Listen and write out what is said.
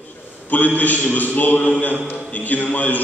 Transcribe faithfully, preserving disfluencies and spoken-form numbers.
Політичні висловлювання, які не мають.